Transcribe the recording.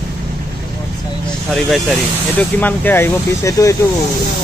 4 by 4। এইটো কিমানকৈ আহিব পিচ? এইটো?